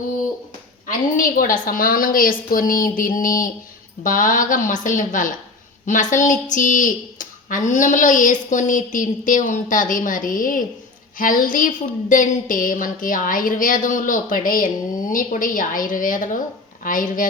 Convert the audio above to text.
అన్నీ కూడా సమానంగా వేసుకొని దీన్ని బాగా మసలనివ్వాలి. మసలనిచ్చి అన్నంలో వేసుకొని తింటే ఉంటుంది. మరి హెల్దీ ఫుడ్ అంటే మనకి ఆయుర్వేదంలో పడే అన్నీ కూడా ఈ ఆయుర్వేద.